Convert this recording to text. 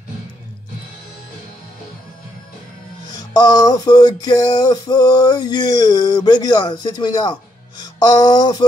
I'll forget for you. Break it down. Sit to me now. All.